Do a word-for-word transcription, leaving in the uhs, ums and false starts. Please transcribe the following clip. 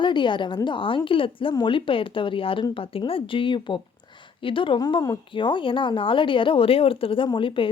நாலடியாரை வந்து ஆங்கிலத்தில் மொழிபெயர்த்தவர் யாருன்னு பார்த்தீங்கன்னா ஜியு போப். இது ரொம்ப முக்கியம். ஏன்னா நாலடியாரை ஒரே ஒருத்தர் தான் மொழிபெயர்.